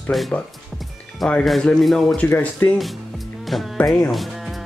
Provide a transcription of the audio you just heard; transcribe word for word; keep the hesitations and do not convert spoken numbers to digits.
Play button. All right guys, let me know what you guys think, and bam.